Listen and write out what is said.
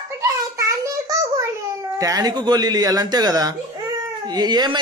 Tonic గోళీలు ఇవ్వాలి అంతే కదా. ఏమై?